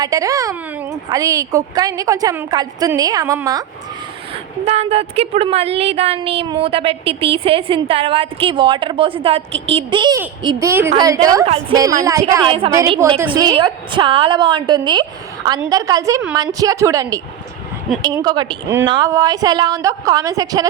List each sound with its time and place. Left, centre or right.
0.0 s speech: centre
4.6 s a woman's voice: right